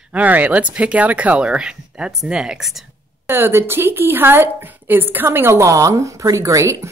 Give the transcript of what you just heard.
All right, let's pick out a color. That's next. So the Tiki Hut is coming along pretty great.